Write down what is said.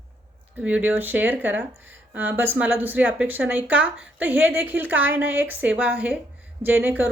Video share करा. बस, मला दुसरी अपेक्षा नाही. का तर हे देखील काय ना एक सेवा आहे, जेणेकरून.